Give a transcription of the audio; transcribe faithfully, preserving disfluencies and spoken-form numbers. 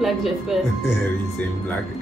Blague, j'espère. Oui, c'est une blague.